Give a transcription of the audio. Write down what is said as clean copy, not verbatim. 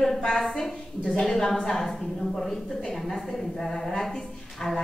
El pase, entonces ya les vamos a escribir un correo, te ganaste la entrada gratis a la